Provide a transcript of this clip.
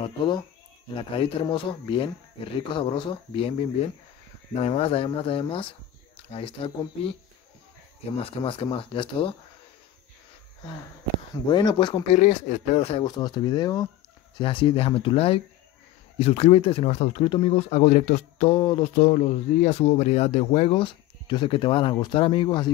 Todo en la carita, hermoso, bien, qué rico, sabroso, bien, bien, bien. Dame más, dame más, dame más. Ahí está, compi. ¿Qué más, qué más, qué más? ¿Ya es todo? Bueno, pues, compirris, espero les haya gustado este video. Si es así, déjame tu like y suscríbete si no estás suscrito, amigos. Hago directos todos los días, subo variedad de juegos. Yo sé que te van a gustar, amigos, así.